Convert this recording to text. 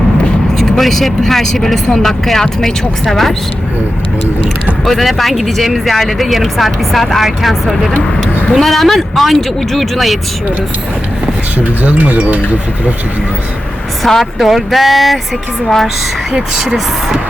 Çünkü Barış hep her şeyi böyle son dakikaya atmayı çok sever. Evet, bayılırım. O yüzden hep ben gideceğimiz yerleri yarım saat, bir saat erken söylerim. Buna rağmen anca ucu ucuna yetişiyoruz. Yetişebileceğiz mi acaba? Bize fotoğraf çekeceğiz. Saat 4'e 8 var. Yetişiriz.